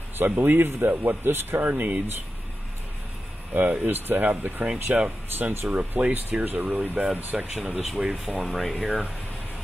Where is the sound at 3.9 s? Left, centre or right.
Right.